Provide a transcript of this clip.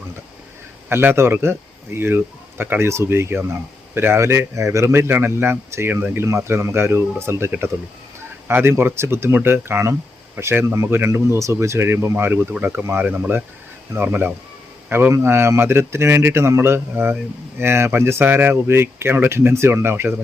ഉണ്ട്. അല്ലാത്തവർക്ക് ഈ ഒരു തക്കാളി ജ്യൂസ് ഉപയോഗിക്കാവുന്നതാണ്. ഇപ്പോൾ രാവിലെ വെറും വയറ്റിലാണ് എല്ലാം ചെയ്യേണ്ടതെങ്കിൽ മാത്രമേ നമുക്ക് ആ ഒരു റിസൾട്ട് കിട്ടത്തുള്ളൂ. ആദ്യം കുറച്ച് ബുദ്ധിമുട്ട് കാണും, പക്ഷേ നമുക്ക് 2-3 ദിവസം ഉപയോഗിച്ച് കഴിയുമ്പം ആ ഒരു ബുദ്ധിമുട്ടൊക്കെ മാറി നമ്മൾ നോർമലാവും. അപ്പം മധുരത്തിന് വേണ്ടിയിട്ട് നമ്മൾ പഞ്ചസാര ഉപയോഗിക്കാനുള്ള ടെൻഡൻസി ഉണ്ടാകും. പക്ഷേ.